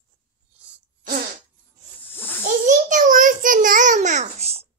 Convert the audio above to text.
I think there wants another mouse.